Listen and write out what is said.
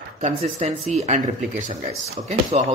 Consistency and replication, guys. Okay, so how